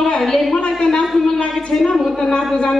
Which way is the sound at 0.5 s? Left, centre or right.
Left.